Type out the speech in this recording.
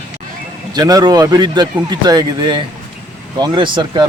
ಜನರು ಅಭಿವೃದ್ಧಿ ಕುಂಠಿತ ಆಗಿದೆ. ಕಾಂಗ್ರೆಸ್ ಸರ್ಕಾರ.